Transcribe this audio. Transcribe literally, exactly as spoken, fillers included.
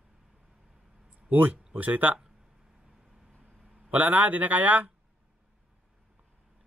Uy, magsalita. Wala na, di na kaya?